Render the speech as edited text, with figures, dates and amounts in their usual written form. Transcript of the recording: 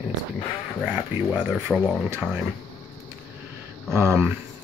And it's been crappy weather for a long time.